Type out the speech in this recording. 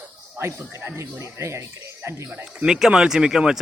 வாய்ப்புக்கு நன்றி கூறி விடை அளிக்கிறேன். நன்றி, வணக்கம். மிக்க மகிழ்ச்சி, மிக்க மகிழ்ச்சி.